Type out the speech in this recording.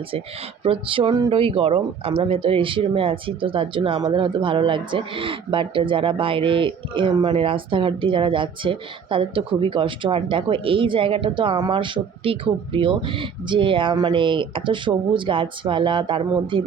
প্রচণ্ডই গরম। আমরা ভেতরে এসি রুমে আছি, তো তার জন্য আমাদের হয়তো ভালো লাগছে, বাট যারা বাইরে মানে রাস্তাঘাট দিয়ে যারা যাচ্ছে তাদের তো খুবই কষ্ট। আর দেখো এই জায়গাটা তো আমার সত্যি খুব প্রিয়, যে মানে এত সবুজ গাছপালা, তার মধ্যে।